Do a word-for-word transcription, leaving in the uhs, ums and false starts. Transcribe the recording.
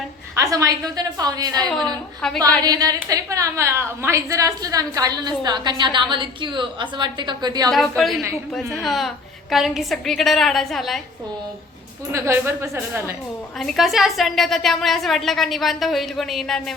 असं माहित नव्हतं ना पाहुणे येणार आहे म्हणून. हो, आम्ही काढलं. पाहुणे येणार आहे तरी पण आम्हाला माहित जर असलं तर आम्ही काढलं नसतं, कारण की आता आम्हाला इतकी असं वाटतंय का कधी आवडेल कधी धावपळ होईल नाही. खूपच. हा, कारण की सगळीकडे राडा झालाय. हो, पूर्ण घरभर पसारा झालाय. हो, आणि कसं आज संडे होता, त्यामुळे असं वाटलं का निवांत होईल, कोणी येणार नाही.